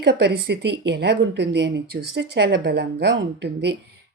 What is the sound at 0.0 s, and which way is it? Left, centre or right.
A woman's voice, right.